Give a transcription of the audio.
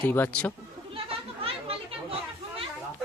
দেখতেই পাচ্ছ।